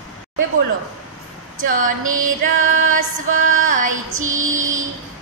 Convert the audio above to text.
હવે બોલો, ચને રસવાઈ ચી.